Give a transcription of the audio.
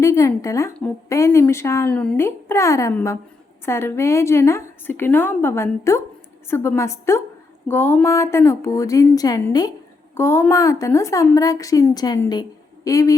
7:30 నుండి ప్రారంభం. సర్వే జన సుఖినో భవంతు. శుభమస్తు. గోమాతను పూజించండి, గోమాతను సంరక్షించండి. ఈ.